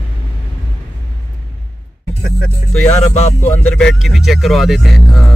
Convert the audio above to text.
तो यार अब आपको अंदर बैठ के भी चेक करवा देते हैं।